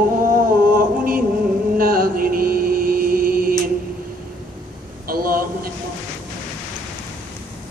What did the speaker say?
للناظرين. الله أكبر.